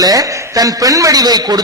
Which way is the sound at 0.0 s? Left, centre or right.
Right.